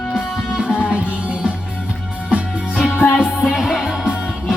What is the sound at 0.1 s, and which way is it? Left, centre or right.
Music, centre.